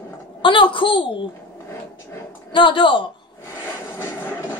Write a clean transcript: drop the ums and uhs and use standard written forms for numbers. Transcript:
Oh no, cool. No, I don't.